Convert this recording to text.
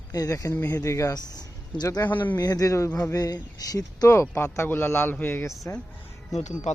এই দেখেন মেহেদি গাছ, যত এখন মেহেদির ওইভাবে শীত তো পাতাগুলা লাল হয়ে গেছে, নতুন পাতা।